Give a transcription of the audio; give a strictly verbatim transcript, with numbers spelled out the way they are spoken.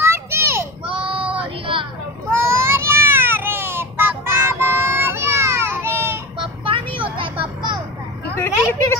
मोरया रे पप्पा मोरया रे। पप्पा नहीं होता है, पप्पा होता है। नहीं।